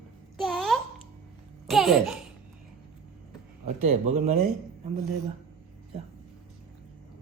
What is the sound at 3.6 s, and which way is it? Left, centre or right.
Speech, centre.